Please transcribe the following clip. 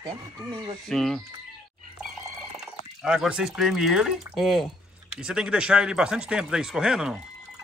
Tempo domingo aqui. Sim. Ah, agora você espreme ele. É. E você tem que deixar ele bastante tempo daí escorrendo, não?